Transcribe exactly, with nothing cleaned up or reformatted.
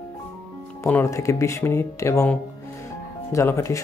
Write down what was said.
পনেরো থেকে বিশ মিনিট এবং ঝালকাঠি।